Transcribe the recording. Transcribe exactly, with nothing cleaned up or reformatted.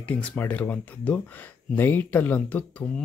Lightings ಮಾಡಿರುವಂಥದ್ದು. ನೈಟಲ್ಲಂತೂ ತುಂಬ.